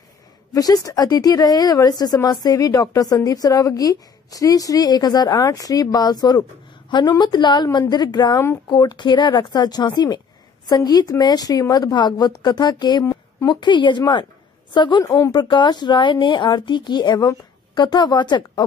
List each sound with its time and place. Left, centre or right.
0.5 s a woman's voice: left
6.9 s a woman's voice: left
15.0 s speech: left
15.3 s a woman's voice: left